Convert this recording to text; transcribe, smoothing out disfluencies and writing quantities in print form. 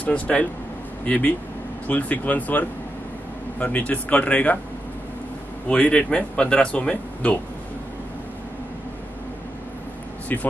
Style, ये भी full sequence work और नीचे स्कर्ट रहेगा, वही रेट में 1500 में दो। सिफोन।